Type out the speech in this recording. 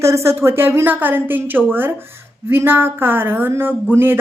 तरसत होत्या. विनाकारण त्यांच्यावर विनाकारण गुन्हे.